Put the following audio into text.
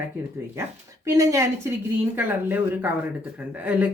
എടുത്ത് വയ്ക്കാം. പിന്നെ ഞാൻ ഇച്ചിരി ഗ്രീൻ കളറിലെ ഒരു കവർ എടുത്തിട്ടുണ്ട്, അല്ല.